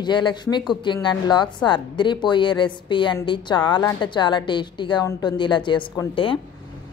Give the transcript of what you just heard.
Vijayalakshmi cooking and vlogs. అద్రిపోయే recipe అండి. చాలా అంటే చాలా టేస్టీగా ఉంటుంది ఇలా చేసుకుంటే.